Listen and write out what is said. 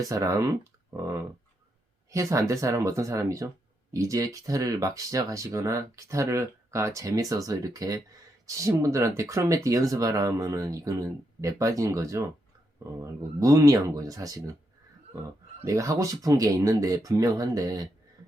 사람, 해서 안 될 사람은 어떤 사람이죠? 이제 기타를 막 시작하시거나 기타가 재밌어서 이렇게 치신 분들한테 크로매틱 연습하라 하면은 이거는 맥빠진 거죠. 그리고 무의미한 거죠, 사실은. 내가 하고 싶은 게 있는데 분명한데.